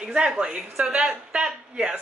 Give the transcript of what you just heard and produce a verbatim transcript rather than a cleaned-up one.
Exactly. So that, that, yes.